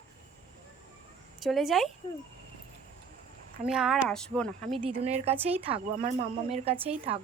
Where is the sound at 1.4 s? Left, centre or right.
Centre.